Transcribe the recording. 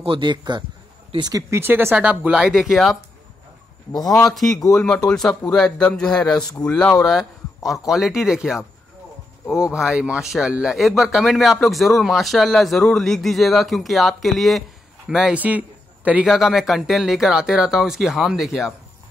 को देखकर। तो इसके पीछे के साइड आप गुलाई देखिए आप, बहुत ही गोल मटोल सा पूरा एकदम जो है रसगुल्ला हो रहा है। और क्वालिटी देखिए आप, ओ भाई माशाअल्लाह। एक बार कमेंट में आप लोग ज़रूर माशाअल्लाह ज़रूर लिख दीजिएगा, क्योंकि आपके लिए मैं इसी तरीका का मैं कंटेंट लेकर आते रहता हूँ। इसकी हाम देखिए आप।